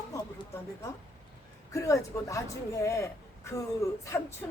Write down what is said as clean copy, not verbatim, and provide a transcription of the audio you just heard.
가버렸다 내가. 그래가지고 나중에 그 삼촌.